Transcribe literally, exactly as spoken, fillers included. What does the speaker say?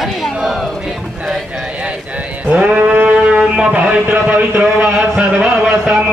ઓમ પવિત્ર પવિત્રો વા સર્વાવસ્થામ.